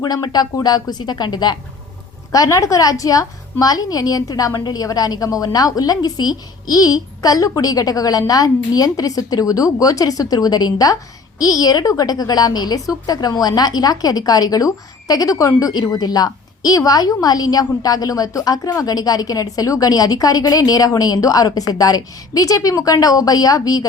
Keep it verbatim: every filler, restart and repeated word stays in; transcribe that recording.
ಗುಣಮಟ್ಟ ಕೂಡ ಕುಸಿತ ಕಂಡಿದೆ. ಕರ್ನಾಟಕ ರಾಜ್ಯ ಮಾಲಿನ್ಯ ನಿಯಂತ್ರಣ ಮಂಡಳಿಯವರ ನಿಗಮವನ್ನು ಉಲ್ಲಂಘಿಸಿ ಈ ಕಲ್ಲು ಪುಡಿ ಘಟಕಗಳನ್ನು ನಿಯಂತ್ರಿಸುತ್ತಿರುವುದು ಗೋಚರಿಸುತ್ತಿರುವುದರಿಂದ ಈ ಎರಡು ಘಟಕಗಳ ಮೇಲೆ ಸೂಕ್ತ ಕ್ರಮವನ್ನು ಇಲಾಖೆ ಅಧಿಕಾರಿಗಳು ತೆಗೆದುಕೊಂಡು ಇರುವುದಿಲ್ಲ. ಈ ವಾಯು ಮಾಲಿನ್ಯ ಉಂಟಾಗಲು ಮತ್ತು ಅಕ್ರಮ ಗಣಿಗಾರಿಕೆ ನಡೆಸಲು ಗಣಿ ಅಧಿಕಾರಿಗಳೇ ನೇರ ಹೊಣೆ ಎಂದು ಆರೋಪಿಸಿದ್ದಾರೆ. ಬಿಜೆಪಿ ಮುಖಂಡ ಓಬಯ್ಯ ಬಿ.